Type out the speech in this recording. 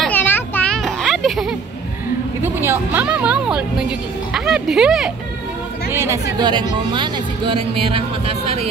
Ade. Itu punya mama mau nunjukin. Ade. Ini nasi goreng Oma, nasi goreng merah Makassar ya.